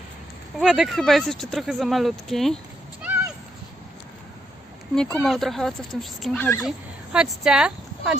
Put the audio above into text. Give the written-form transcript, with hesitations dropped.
Władek chyba jest jeszcze trochę za malutki. Nie kumał trochę, o co w tym wszystkim chodzi. Chodźcie, chodź.